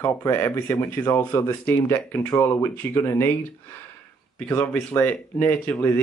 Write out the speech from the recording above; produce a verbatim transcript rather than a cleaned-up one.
Incorporate everything, which is also the Steam Deck controller, which you're gonna need, because obviously natively.